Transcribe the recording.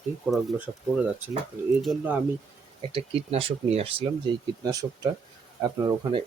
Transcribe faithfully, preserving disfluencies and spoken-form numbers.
কোড়াগুলো সব পড়ে যাচ্ছিলো। তো এই জন্য আমি একটা কীটনাশক নিয়ে আসছিলাম, যেই কীটনাশকটা আপনার ওখানে।